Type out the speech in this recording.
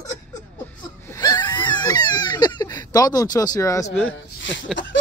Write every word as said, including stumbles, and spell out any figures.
Dog don't trust your ass, bitch.